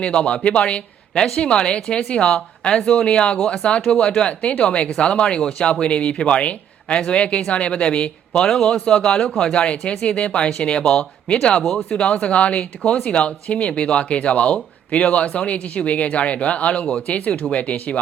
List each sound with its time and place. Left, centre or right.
0.0 s speech: left
1.1 s a woman's voice: centre
3.3 s speech: centre
3.6 s speech: centre
5.8 s speech: left
9.6 s speech: left
11.6 s speech: centre
11.9 s speech: left
17.2 s speech: left